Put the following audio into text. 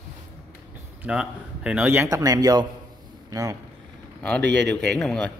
Đó, thì nó dán tắp nem vô, đúng không? Đó, đi dây điều khiển nè mọi người.